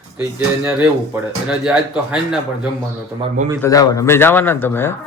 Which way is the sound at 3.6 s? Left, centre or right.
Centre.